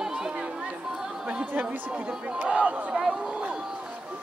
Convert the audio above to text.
Tu as vu ce qu'il a fait?